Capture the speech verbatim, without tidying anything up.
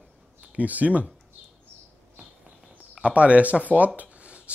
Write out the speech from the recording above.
Aqui em cima aparece a foto.